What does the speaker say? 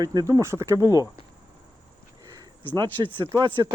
Навіть не думав, що таке було. Значить, ситуація.